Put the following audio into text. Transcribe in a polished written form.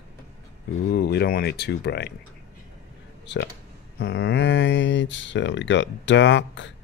Ooh, we don't want it too bright. So, all right, so we got dark.